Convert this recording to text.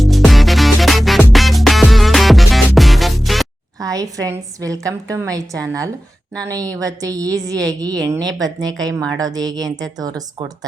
Hi friends, welcome to my channel. ನಾನು ಇವತ್ತು ಈಸಿಯಾಗಿ ಎಣ್ಣೆ ಬದನೆಕಾಯಿ ಮಾಡೋದು ಹೇಗೆ ಅಂತ ತೋರಿಸ್ಕೊಡ್ತಾ.